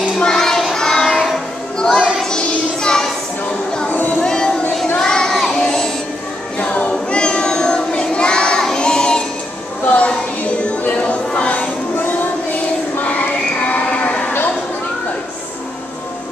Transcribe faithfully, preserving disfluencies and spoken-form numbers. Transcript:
My heart, Lord Jesus, No room in the inn, no room in the inn, but you will find room in my heart. No pretty place.